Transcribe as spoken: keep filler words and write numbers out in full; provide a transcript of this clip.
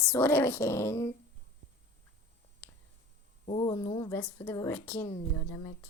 Working. Oo, no West working diyor demek.